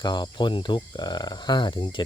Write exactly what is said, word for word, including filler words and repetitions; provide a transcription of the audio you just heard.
ก็พ่นทุก ห้าถึงเจ็ด